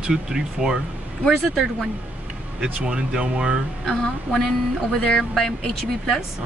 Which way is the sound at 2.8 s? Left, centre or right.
Centre.